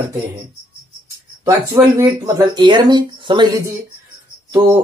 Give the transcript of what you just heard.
करते हैं। तो एक्चुअल वेट मतलब एयर में समझ लीजिए, तो।